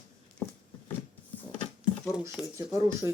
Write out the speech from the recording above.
Порушується.